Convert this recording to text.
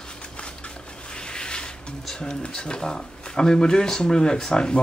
And turn it to the back. I mean, we're doing some really exciting, well,